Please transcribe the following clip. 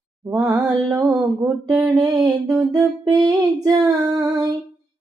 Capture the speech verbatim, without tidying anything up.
વાલો ઘૂંટડે દૂધ પી જાય.